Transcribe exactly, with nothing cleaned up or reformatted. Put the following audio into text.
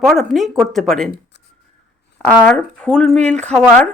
পর আপনি করতে পারেন। আর ফুল মিল খাওয়ার।